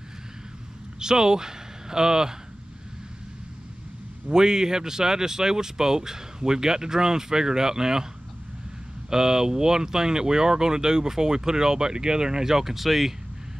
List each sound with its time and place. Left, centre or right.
0.9 s speech: right
4.3 s speech: right
9.1 s speech: right